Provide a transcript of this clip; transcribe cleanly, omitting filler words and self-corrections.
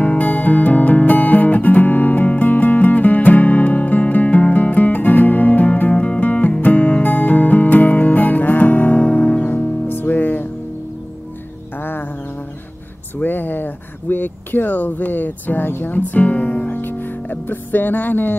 Now I swear we could be gigantic. Everything I need.